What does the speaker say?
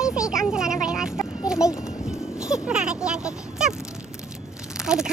सही काम चलाना पड़ेगा आज तो। तेरी भाई चुप। भाई दिखा।